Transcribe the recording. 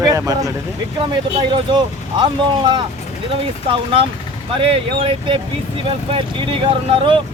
విగ్రహం ఎదుట ఈరోజు ఆందోళన నిర్వహిస్తా ఉన్నాం. మరి ఎవరైతే BC welfare DD గారు ఉన్నారో